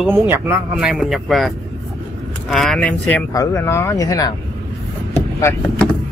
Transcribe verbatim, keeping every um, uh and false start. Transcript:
Có muốn nhập nó, hôm nay mình nhập về à, anh em xem thử nó như thế nào. Đây.